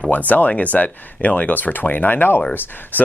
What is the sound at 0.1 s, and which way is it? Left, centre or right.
Speech, left.